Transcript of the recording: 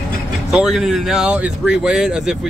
So what we're gonna do now is reweigh it as if we